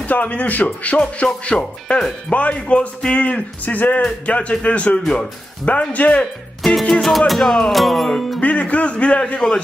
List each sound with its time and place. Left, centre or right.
0.0 s speech: left
2.0 s speech: centre
2.3 s speech: left
3.6 s speech: left
4.0 s speech: left
6.6 s music: centre
7.4 s speech: centre
7.7 s music: centre
8.4 s speech: left